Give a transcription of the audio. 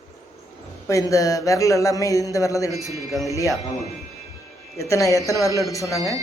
இப்போ இந்த விரல் எல்லாமே இந்த விரலை தான் எடுக்க சொல்லியிருக்காங்க இல்லையா? ஆமாங்க. எத்தனை விரல் எடுக்க சொன்னாங்க?